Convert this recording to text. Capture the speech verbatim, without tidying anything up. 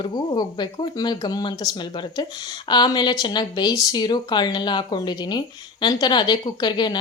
ಹೋಗಬೇಕು. ಆಮೇಲೆ ಗಮ್ ಅಂತ ಸ್ಮೆಲ್ ಬರುತ್ತೆ. ಆಮೇಲೆ ಚೆನ್ನಾಗಿ ಬೇಯಿಸಿರೋ ಕಾಳನ್ನೆಲ್ಲ ಹಾಕ್ಕೊಂಡಿದ್ದೀನಿ. ನಂತರ ಅದೇ ಕುಕ್ಕರ್ಗೆ.